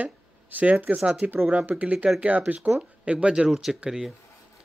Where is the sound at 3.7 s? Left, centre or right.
Centre.